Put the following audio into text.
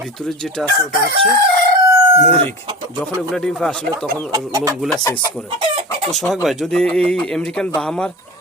ভিতরে যেটা আছে ওটা হচ্ছে মুরিক। যখন এগুলা ডিম আসলে তখন লোমগুলা চেঞ্জ করে। তো সোহাগ ভাই, যদি এই আমেরিকান বাহামার